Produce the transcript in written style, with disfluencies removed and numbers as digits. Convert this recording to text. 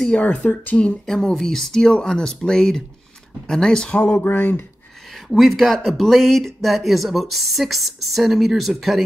CR13 MOV steel on this blade, a nice hollow grind. We've got a blade that is about 6 centimeters of cutting.